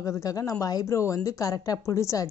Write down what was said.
அதுக்காக நம்ம ஐப்ரோ வந்து கரெக்டாக பிடிச்சாச்சு.